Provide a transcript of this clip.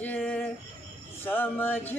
समझ।